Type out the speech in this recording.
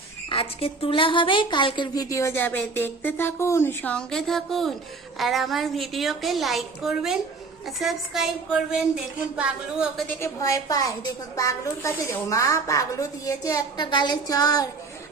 আজকে তোলা হবে, কালকের ভিডিও যাবে। দেখতে থাকুন, সঙ্গে থাকুন, আর আমার ভিডিওকে লাইক করবেন, সাবস্ক্রাইব করবেন। দেখুন পাগলু ওকে দেখে ভয় পায়। দেখুন পাগলুর কাছে, ও মা, পাগলু দিয়েছে একটা গালে চড়।